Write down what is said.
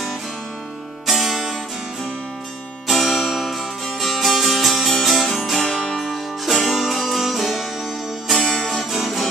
(no speech)